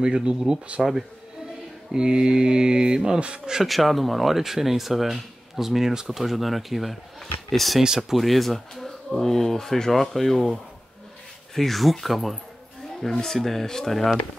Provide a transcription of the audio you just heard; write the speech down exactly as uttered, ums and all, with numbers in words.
Mídia do grupo, sabe? E, mano, fico chateado, mano. Olha a diferença, velho. Os meninos que eu tô ajudando aqui, velho. Essência, pureza. O Feijoca e o Feijuca, mano. E o M C D F, tá ligado?